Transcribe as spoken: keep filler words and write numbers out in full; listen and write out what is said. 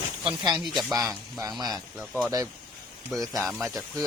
ค่อนข้างที่จะบางบางมาก แล้วก็ได้ เบอร์สามมาจากเพื่อน